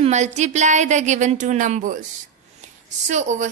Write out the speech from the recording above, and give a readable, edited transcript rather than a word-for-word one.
Multiply the given two numbers. So over